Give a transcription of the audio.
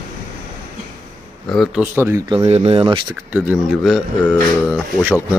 Evet dostlar, yükleme yerine yanaştık dediğim gibi boşaltmaya.